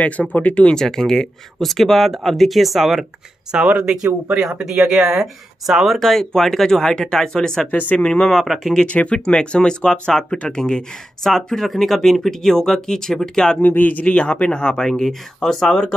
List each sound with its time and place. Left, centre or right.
0.0 s speech: left
0.7 s speech: centre
3.6 s speech: right
4.4 s speech: centre
5.9 s speech: centre
7.7 s speech: left
8.0 s speech: centre
8.3 s speech: centre
8.8 s speech: left
13.6 s speech: left; by 14.9 s centre
14.9 s speech: centre